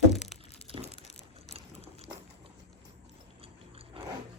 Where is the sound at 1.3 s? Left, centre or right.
Centre.